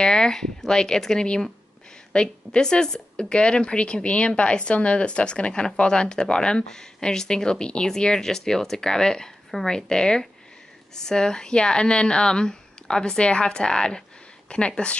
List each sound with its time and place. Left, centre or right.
0.0 s speech: centre
2.1 s speech: left